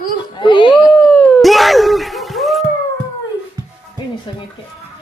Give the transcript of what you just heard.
Ay, nisangit kay.